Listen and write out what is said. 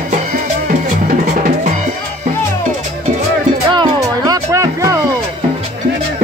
Piojo, baila pues, Piojo.